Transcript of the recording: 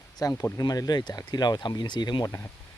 สร้างผลขึ้นมาเรื่อยๆจากที่เราทำอินทรีย์ทั้งหมดนะครับ